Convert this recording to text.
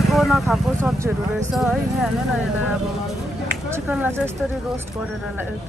नखाएको सब्जीहरू रहेछ है। यहाँ हेर्नु न, यसलाई अब चिकनलाई चाहिँ यसरी रोस्ट गरेर।